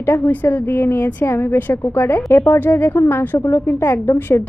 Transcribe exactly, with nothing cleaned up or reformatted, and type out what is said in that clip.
এটা হুইসেল দিয়ে নিয়েছি আমি প্রেসার কুকারে। এ পর্যায়ে দেখুন মাংসগুলো কিন্তু একদম সেদ্ধ।